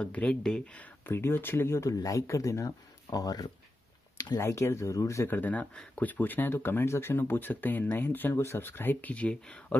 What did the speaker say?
Great day. Video अच्छी लगी हो तो लाइक कर देना और लाइक यार ज़रूर से कर देना। कुछ पूछना है तो कमेंट सेक्शन में पूछ सकते हैं। नए हैं तो चैनल को सब्सक्राइब कीजिए और।